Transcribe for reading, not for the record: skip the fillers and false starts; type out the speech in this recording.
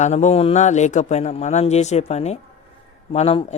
అనుభవం ఉన్నా లేకపోయినా మనం చేసే పని మనం.